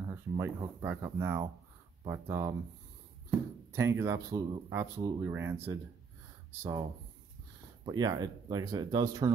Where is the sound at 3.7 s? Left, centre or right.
Centre.